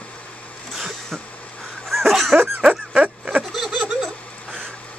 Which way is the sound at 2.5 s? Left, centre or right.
Right.